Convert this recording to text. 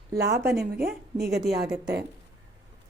ಲಾಭ ನಿಮಗೆ ನಿಗದಿಯಾಗತ್ತೆ.